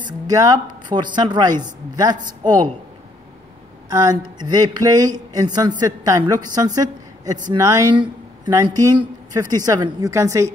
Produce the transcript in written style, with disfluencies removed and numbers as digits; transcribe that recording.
Gap for sunrise, that's all. And they play in sunset time. Look, sunset, it's 19:57. You can say.